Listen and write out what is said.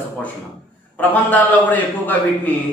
పోషణ. ప్రబంధాల్లో కూడా ఎక్కువగా వీటిని.